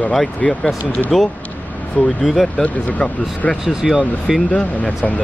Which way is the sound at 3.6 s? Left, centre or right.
Centre.